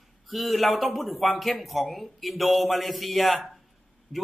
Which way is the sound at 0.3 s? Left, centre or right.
Centre.